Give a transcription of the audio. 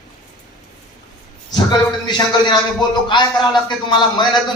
सकाळी उठून मी शंकरजी आम्ही बोललो, काय करावं लागते तुम्हाला महिन्यातून?